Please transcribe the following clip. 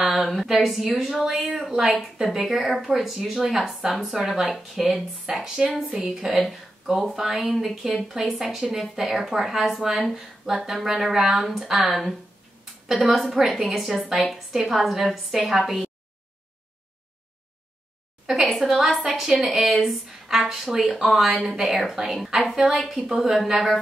There's usually, like, the bigger airports usually have some sort of like kids section, so you could go find the kid play section if the airport has one, let them run around. But the most important thing is just like stay positive, stay happy. Okay, so the last section is actually on the airplane. I feel like people who have never